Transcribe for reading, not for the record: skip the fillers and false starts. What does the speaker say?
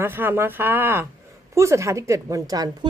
มาค่ะมาค่ะ ผู้ศรัทธาที่เกิดวันจันทร์ผู้